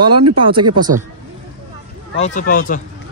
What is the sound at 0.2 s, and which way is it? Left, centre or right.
Speech, right.